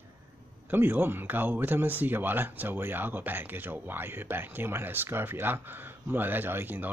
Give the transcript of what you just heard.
咁如果唔夠 vitamin C 嘅話咧，就會有一個病叫做壞血病，英文係 scurvy 啦。咁我哋咧就可以見到。